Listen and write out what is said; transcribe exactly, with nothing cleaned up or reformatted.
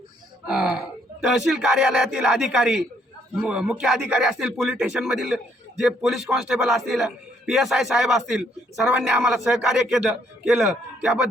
अ, तहसील कार्यालयातील अधिकारी, मु- मुख्य अधिकारी असतील, पोलीस स्टेशनमधील जे पोलीस कॉन्स्टेबल असतील, P S I साहेब असतील, सर्वांनी आम्हाला सहकार्य केलं केलं त्याबद्दल.